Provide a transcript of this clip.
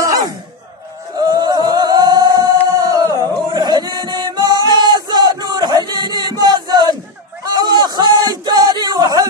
ورحليني ما زال، ورحليني ما زال، أو خيتاني.